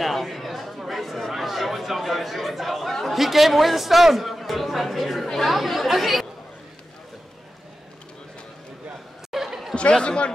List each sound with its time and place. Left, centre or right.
0.0 s chatter: centre
1.3 s a man's voice: centre
9.3 s chatter: centre
9.7 s chatter: centre
10.0 s speech: left